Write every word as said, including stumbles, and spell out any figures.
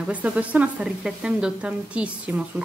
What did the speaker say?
Questa persona sta riflettendo tantissimo sul